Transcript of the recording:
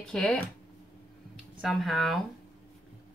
It somehow.